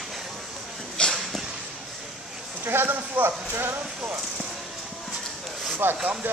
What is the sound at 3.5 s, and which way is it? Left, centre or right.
Speech, right.